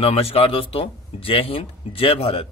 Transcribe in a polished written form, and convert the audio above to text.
नमस्कार दोस्तों, जय हिंद, जय भारत।